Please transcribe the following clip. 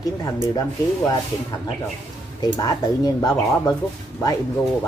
Chiến thần đều đăng ký qua Thiện Thần hết rồi. Thì bả tự nhiên bả bỏ, bả rút, bả im gu.